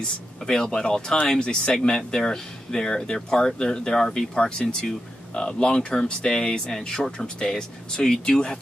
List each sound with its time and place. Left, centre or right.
0.5 s speech: centre